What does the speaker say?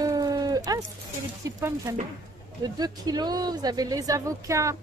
Ah, c'est les petites pommes, j'aime bien. De 2 kilos, vous avez les avocats.